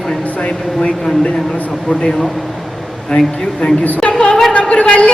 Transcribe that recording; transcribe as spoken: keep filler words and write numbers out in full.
ഫ്രണ്ട്സായിട്ട് പോയി കണ്ട് ഞങ്ങളെ സപ്പോർട്ട് ചെയ്യണം. Thank you, thank you so Forward. നമുക്കൊരു വലിയ.